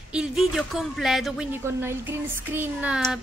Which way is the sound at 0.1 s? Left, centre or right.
Centre.